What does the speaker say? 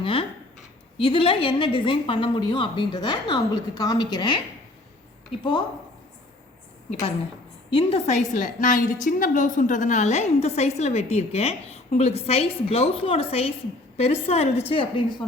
இதில் என்ன டிசைன் பண்ண முடியும் அப்படின்றத நான் உங்களுக்கு காமிக்கிறேன். இப்போது இங்கே பாருங்கள், இந்த சைஸில் நான் இது சின்ன ப்ளவுஸுன்றதுனால இந்த சைஸில் வெட்டியிருக்கேன். உங்களுக்கு சைஸ் ப்ளவுஸோட சைஸ் பெருசாக இருந்துச்சு அப்படின்னு சொன்னால்.